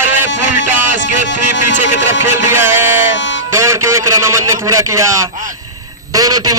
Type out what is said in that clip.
Full toss गेंद थी, पीछे की तरफ खेल दिया है, दौड़ के एक रन अमन ने पूरा किया। दोनों टीम।